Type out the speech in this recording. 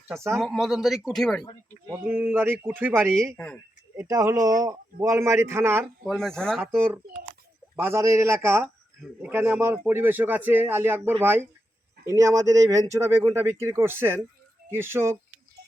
চাচা? মদনদারি কুঠিবাড়ি। মদনদারি কুঠিবাড়ি। হ্যাঁ। এটা হলো বোয়ালমারী থানার বোয়ালমারী থানার সাতর বাজারের এলাকা। এখানে আমার পরিবেশক আছে আলী আকবর ভাই, ইনি আমাদের এই ভেঞ্চুরা বেগুনটা বিক্রি করছেন। কৃষক।